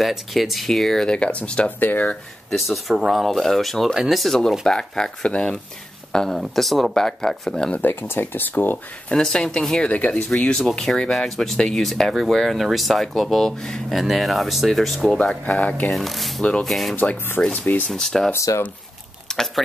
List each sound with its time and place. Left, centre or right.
0.0 s speech: centre; by 1.7 s left
1.8 s speech: left
2.5 s speech: centre
7.8 s speech: left
9.1 s speech: centre
10.6 s speech: centre
13.9 s speech: centre
15.4 s speech: left
15.9 s speech: centre
16.9 s speech: left
17.9 s speech: centre
18.3 s speech: left
19.2 s a sound: centre